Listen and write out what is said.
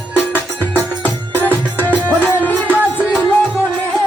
ওরে নিবাসিল মনে।